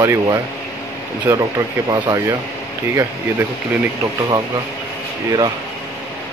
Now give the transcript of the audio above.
हुआ है तो मैं डॉक्टर के पास आ गया, ठीक है। ये देखो क्लिनिक डॉक्टर साहब का, ये रहा।